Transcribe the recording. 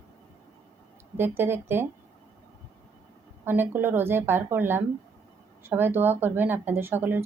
দেখতে দেখতে অনেকগুলো রোজায় পার করলাম। সবাই দোয়া করবেন আপনাদের সকলের।